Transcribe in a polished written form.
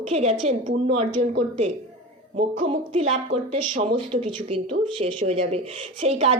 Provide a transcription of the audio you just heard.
গেছেন পুণ্য অর্জন করতে, মোক্ষ মুক্তি লাভ করতে, সমস্ত কিছু কিন্তু শেষ হয়ে যাবে। সেই কাজ।